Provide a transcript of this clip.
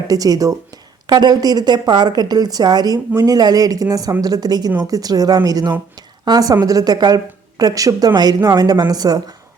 ചെയ്തു. കടൽ തീരത്തെ പാറക്കെട്ടിൽ ചാരി മുന്നിൽ അലയടിക്കുന്ന സമുദ്രത്തിലേക്ക് നോക്കി ശ്രീറാം ഇരുന്നു. ആ സമുദ്രത്തെക്കാൾ പ്രക്ഷുബ്ധമായിരുന്നു അവന്റെ മനസ്സ്.